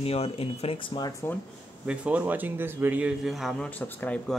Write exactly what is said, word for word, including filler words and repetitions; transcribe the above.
Your Infinix smartphone. Before watching this video, if you have not subscribed to our